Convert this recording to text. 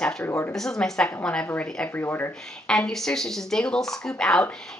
Have to reorder. This is my second one I've reordered. And you seriously just dig a little scoop out.